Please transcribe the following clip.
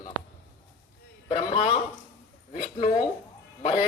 Brahma, Vishnu, Mahesh.